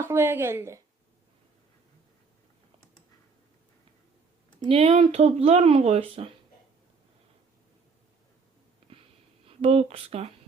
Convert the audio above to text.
Taklaya geldi. Neon toplar mı koysam? Boxgun.